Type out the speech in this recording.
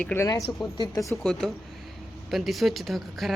इकडं नाही सुकवत, तिथं सुकवतो, पण ती स्वच्छता खराब.